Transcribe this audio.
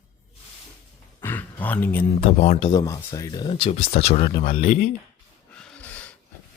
Morning ఎంత బాగుంటుందో మా సైడ్ చూపిస్తా చూడండి మళ్ళీ.